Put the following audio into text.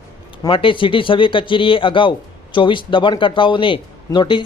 માટે city survey કચેરીએ અગાઉ 24 દબાણકર્તાઓને નોટિસ.